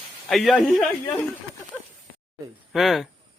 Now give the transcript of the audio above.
আইয়া আইয়া আইয়া। হ্যাঁ।